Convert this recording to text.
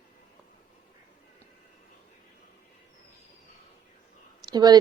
এবার।